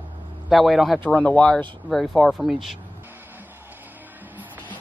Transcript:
That way I don't have to run the wires very far from each.